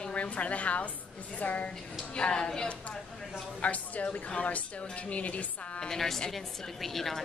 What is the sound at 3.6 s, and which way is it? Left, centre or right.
A woman's voice, left.